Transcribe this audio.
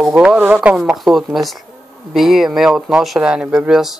وبجواره رقم المخطوط مثل B 112 يعني بيبرس.